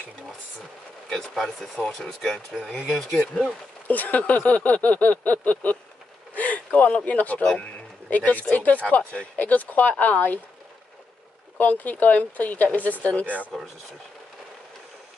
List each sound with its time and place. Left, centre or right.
1.3 s speech: centre
3.8 s speech: left
6.3 s a sound: left
7.1 s speech: left
11.5 s speech: left
13.5 s speech: centre